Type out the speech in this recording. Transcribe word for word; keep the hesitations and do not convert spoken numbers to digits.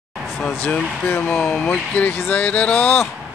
さあ順平も思いっきり膝入れろ。